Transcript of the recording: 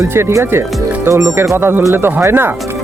বলছে, ঠিক আছে? তো লোকের কথা ধরলে তো হয় না।